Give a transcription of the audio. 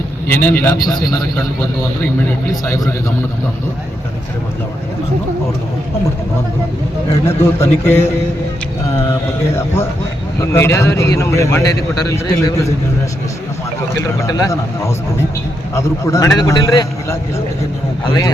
ಏನೇನು ಲ್ಯಾಪ್ಸಸ್ ಏನಾರು ಕಂಡು ಬಂದು ಅಂದರೆ ಇಮಿಡಿಯೇಟ್ಲಿ ಸಾಹೇಬರಿಗೆ ಗಮನಕ್ಕೆ ತಂದು ತನಿಖೆ ಬದಲಾವಣೆಗೆ ನಾನು ಅವ್ರ ಗಮನಕ್ಕೆ ತೊಗೊಂಬರ್ತೀನಿ ಒಂದು. ಎರಡನೇದು, ತನಿಖೆ ಬಗ್ಗೆ ಅಥವಾ ಮೀಡಿಯಾದವ್ರಿಗೆ ನಮ್ಮ ರಿಮಾಂಡ್ ಐತಿ ಕೊಟ್ಟಾರಿಲ್ರಿ? ವಕೀಲರು ಕೊಟ್ಟಿಲ್ಲ? ಅಂತ ನಾನು ಭಾವಿಸ್ತೀನಿ. ಆದರೂ ಕೂಡ ಮಂಡ್ಯದ ಕೊಟ್ಟಿಲ್ರಿ? ಇಲಾಖೆ ಜೊತೆಗೆ ನೀವು ಅದೇ.